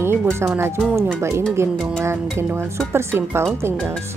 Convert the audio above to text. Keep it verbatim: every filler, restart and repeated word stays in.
Ibu sama Najmu mau nyobain gendongan, gendongan super simple, tinggal.